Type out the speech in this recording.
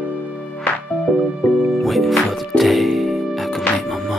Waiting for the day I could make my money.